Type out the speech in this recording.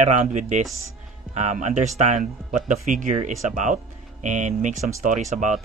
Around with this, understand what the figure is about, and make some stories about.